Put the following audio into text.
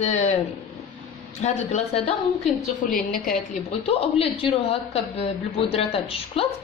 هاد ال glace هذا ممكن تضيفوا ليه النكهات اللي بغيتو، اولا ديروه هكا بالبودره تاع الشوكولات.